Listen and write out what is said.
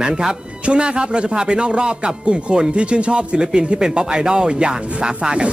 นั้นครับ ช่วงหน้าครับเราจะพาไปนอกรอบกับกลุ่มคนที่ชื่นชอบศิลปินที่เป็นป๊อปไอดอลอย่างซาซากัน